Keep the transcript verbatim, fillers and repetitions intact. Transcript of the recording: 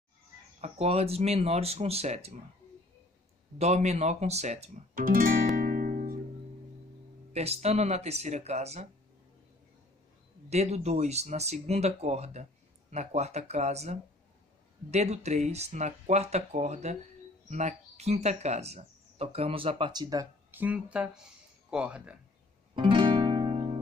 Acordes menores com sétima. Dó menor com sétima. Pestana na terceira casa, dedo dois na segunda corda na quarta casa, dedo três na quarta corda na quinta casa. Tocamos a partir da quinta corda.